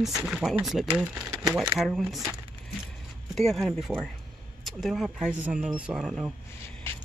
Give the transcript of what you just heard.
The white ones look good. The white powder ones. I think I've had them before. They don't have prices on those, so I don't know.